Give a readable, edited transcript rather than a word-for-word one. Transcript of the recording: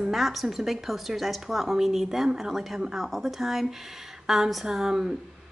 Maps and some big posters I just pull out when we need them. I don't like to have them out all the time. Some